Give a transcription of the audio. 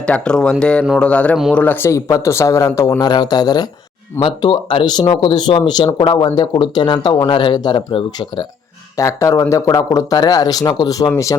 Tractor ಒಂದೇ ನೋಡೋದಾದರೆ 3,20,000 ಅಂತ ಓನರ್ ಹೇಳ್ತಾ ಇದ್ದಾರೆ. ಮತ್ತು ಅರಿಶಿನ ಕುದಿಸುವ ಮಿಷನ್ ಕೂಡ ಒಂದೇ ಕೊಡುತ್ತೇನೆ ಅಂತ ಓನರ್ ಹೇಳಿದ್ದಾರೆ. ಪ್ರಿಯ ವೀಕ್ಷಕರೇ, ಟ್ರ್ಯಾಕ್ಟರ್ ಒಂದೇ ಕೂಡ ಕೊಡುತ್ತಾರೆ, ಅರಿಶಿನ ಕುದಿಸುವ ಮಿಷನ್.